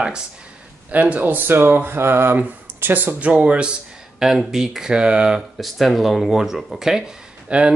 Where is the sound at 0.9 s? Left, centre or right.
Right.